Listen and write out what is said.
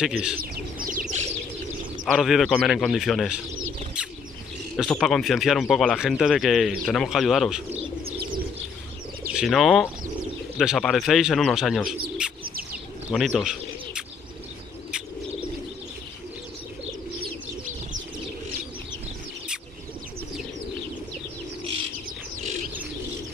Chiquis, ahora os doy de comer en condiciones. Esto es para concienciar un poco a la gente de que tenemos que ayudaros. Si no, desaparecéis en unos años. Bonitos.